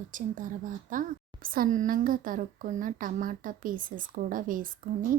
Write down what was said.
వచ్చిన తర్వాత సన్నంగా తరుక్కున్న టమాటా పీసెస్ కూడా వేసుకొని.